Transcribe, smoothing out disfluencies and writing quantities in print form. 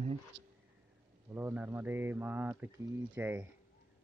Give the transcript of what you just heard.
बोलो नर्मदे मात की जय।